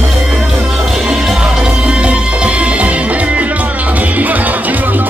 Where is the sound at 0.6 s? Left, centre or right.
Centre.